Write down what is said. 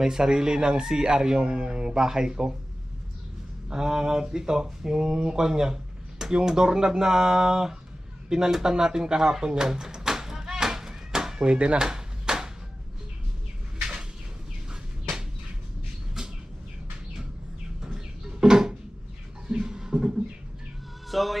May sarili ng CR yung bahay ko. At ito, yung kanya, yung doorknob na pinalitan natin kahapon yan. Pwede na. So,